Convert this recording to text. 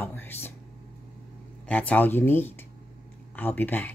That's all you need. I'll be back.